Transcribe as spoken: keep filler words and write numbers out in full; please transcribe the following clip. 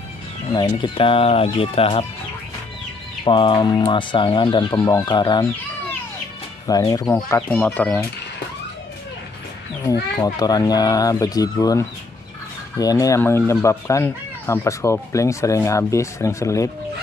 Nah, ini kita lagi tahap pemasangan dan pembongkaran. Nah, ini rungkat nih motornya. Ini kotorannya bejibun. Ya, ini yang menyebabkan kampas kopling sering habis, sering selip.